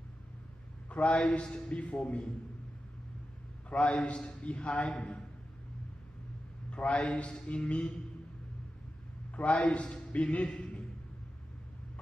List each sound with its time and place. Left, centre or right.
0.8 s a man's voice: left
3.7 s a man's voice: left
6.7 s a man's voice: left
9.6 s a man's voice: left
10.5 s a sound: left